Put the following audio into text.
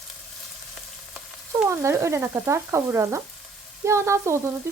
Soğanları ölene kadar kavuralım. Yağın az olduğunu